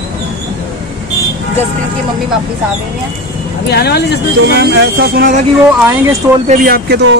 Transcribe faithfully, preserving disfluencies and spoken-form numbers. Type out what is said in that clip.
जसप्रीत की मम्मी वापस आ गई है। अभी आने वाली जसप्रीत। तो मैम ऐसा सुना था कि वो आएंगे स्टॉल पे भी आपके, तो।